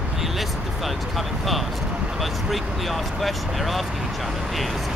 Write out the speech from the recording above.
And you listen to folks coming past, the most frequently asked question they're asking each other is,